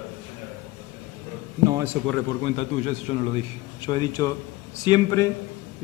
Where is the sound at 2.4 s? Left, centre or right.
Centre.